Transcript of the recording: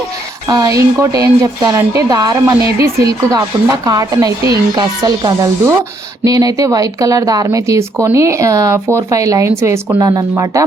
ఇంకోటి ఏం చెప్తానంటే దారం అనేది సిల్క్ కాకుండా కాటన్ అయితే ఇంకా అస్సలు కదలదు. నేనైతే వైట్ కలర్ దారమే తీసుకొని 4-5 లైన్స్ వేసుకున్నాను అనమాట.